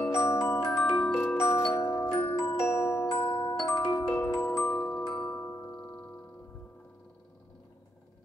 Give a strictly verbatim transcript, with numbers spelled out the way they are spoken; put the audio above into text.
(no speech)